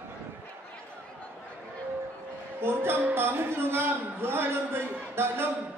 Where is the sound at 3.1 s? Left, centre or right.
Right.